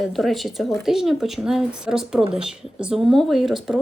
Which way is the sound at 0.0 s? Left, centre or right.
Centre.